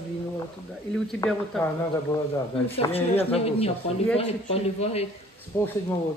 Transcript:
Двинула вот туда. Или у тебя вот так? А, надо было, да, дальше. Ну, со вчерашнего Я забыл дня совсем. поливает, чуть-чуть. Поливает. С 6:30.